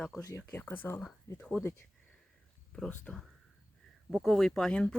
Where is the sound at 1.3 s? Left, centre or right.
Centre.